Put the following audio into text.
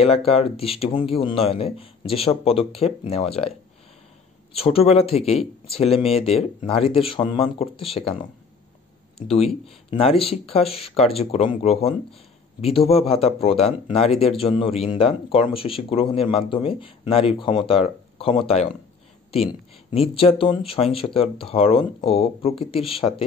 এলাকার দৃষ্টিভঙ্গি উন্নয়নে যেসব পদক্ষেপ নেওয়া যায়। ছোটবেলা থেকেই ছেলে মেয়েদের নারীদের সম্মান করতে শেখানো। 2. নারী শিক্ষা কার্যক্রম গ্রহণ, বিধবা ভাতা প্রদান, নারীদের জন্য ঋণদান কর্মসূচি গ্রহণের মাধ্যমে নারীর ক্ষমতায়ন। 3. নির্যাতন সহিংসতার ধরন ও প্রকৃতির সাথে।